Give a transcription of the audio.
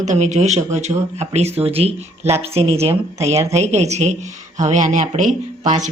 તમે જોઈ શકો છો, આપણી સોજી લાપસીની જેમ તૈયાર થઈ ગઈ છે. હવે આને આપણે 5